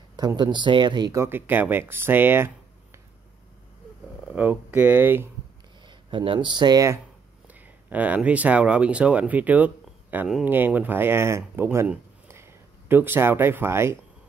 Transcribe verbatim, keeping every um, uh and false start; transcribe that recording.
Thông tin xe thì có cái cà vẹt xe. Ok, hình ảnh xe, à, ảnh phía sau rõ biển số, ảnh phía trước, ảnh ngang bên phải, à bốn hình, trước sau trái phải.